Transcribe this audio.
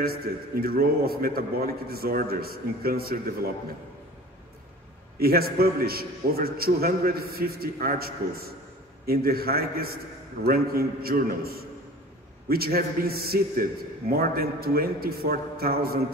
Interested in the role of metabolic disorders in cancer development. He has published over 250 articles in the highest ranking journals, which have been cited more than 24,000.